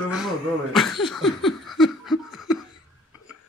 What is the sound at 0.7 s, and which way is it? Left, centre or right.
Laughter, centre.